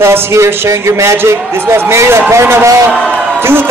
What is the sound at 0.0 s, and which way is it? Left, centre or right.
A man's voice, right.